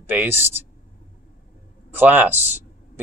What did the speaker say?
based class.